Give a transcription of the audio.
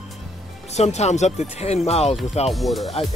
Sometimes up to 10 miles without water.